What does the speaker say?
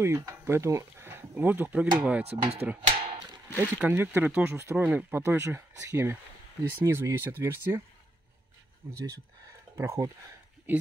И поэтому воздух прогревается быстро. Эти конвекторы тоже устроены по той же схеме. Здесь снизу есть отверстие. Вот здесь вот проход. И